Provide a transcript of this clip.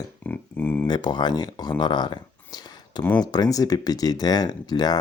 Непогані гонорари. Тому, в принципі, підійде для.